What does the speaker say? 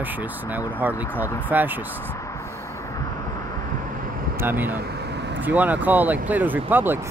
Fascists, and I would hardly call them fascists. I mean, if you want to call like Plato's Republic